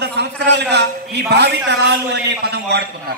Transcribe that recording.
సంవత్సరాలుగా ఈ భావి తరాలు అనే పదం వాడుతున్నారు.